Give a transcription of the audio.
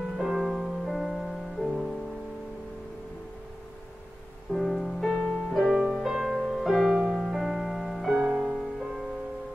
(no speech)